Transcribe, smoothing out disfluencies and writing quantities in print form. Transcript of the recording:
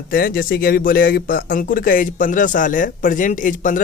हैं। जैसे कि अभी बोलेगा कि अंकुर का एज 15 साल है, प्रेजेंट एज 15।